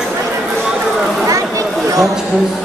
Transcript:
Genç kız.